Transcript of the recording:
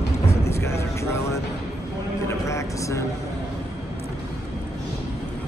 So these guys are drilling, getting a practice in.